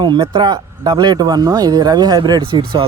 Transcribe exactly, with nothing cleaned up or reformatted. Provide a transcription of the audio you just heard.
మిత్ర double eight one, ఇది Ravi hybrid seeds.